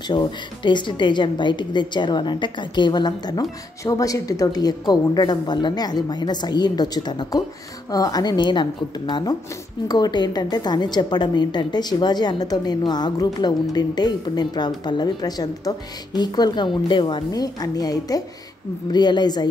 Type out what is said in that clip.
Tasty తేజని బయటికి తెచ్చారు అని అంటే కేవలం తను శోభా శెట్టితోటి ఎక్కువ ఉండడం వల్లనే అది మైనస్ అయ్యి ఉండొచ్చు తనకు అని నేను అనుకుంటున్నాను. ఇంకొకటి ఏంటంటే తను చెప్పడం ఏంటంటే శివాజీ అన్నతో నేను ఆ గ్రూప్లో ఉండింటే ఇప్పుడు నేను పల్లవి ప్రశాంత్తో ఈక్వల్గా ఉండేవాడిని అని అయితే రియలైజ్.